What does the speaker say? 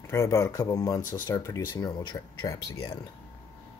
Probably about a couple months, he'll start producing normal traps again.